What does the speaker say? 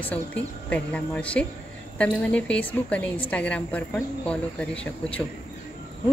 સૌથી પહેલાં મળશે. તમે મને ફેસબુક અને ઇન્સ્ટાગ્રામ પર પણ ફોલો કરી શકો છો. હું.